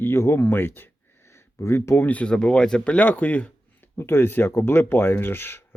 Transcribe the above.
І його мить. Бо він повністю забивається пилякою. Ну, то есть як, облипає, він же ж.